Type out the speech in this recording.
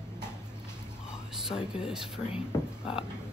Oh, it's so good it's free, but.